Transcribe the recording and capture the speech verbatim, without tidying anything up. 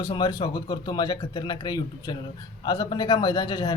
समारी स्वागत करतो माझ्या खतरनाक रे यूट्यूब चॅनलवर. आज आपण एका मैदानाच्या जाहिरात.